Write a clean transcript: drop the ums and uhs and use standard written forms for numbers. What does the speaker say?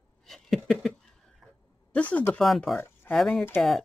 This is the fun part, having a cat.